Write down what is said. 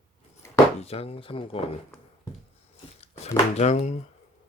2장 3권, 3장.